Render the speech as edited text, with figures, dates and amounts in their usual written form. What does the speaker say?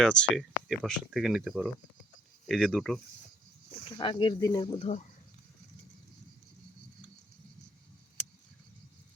আছে, এ পাশের থেকে নিতে পারো। এই যে দুটো। আগের দিনের বোধ হয়।